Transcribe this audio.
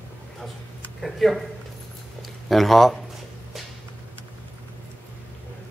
Thank you. And hop.